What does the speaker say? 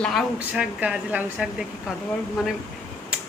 লাউ শাক গাছ, লাউ শাক দেখি কত বড়, মানে।